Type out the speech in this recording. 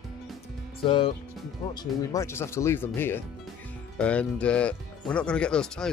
So unfortunately we might just have to leave them here, and we're not going to get those tyres.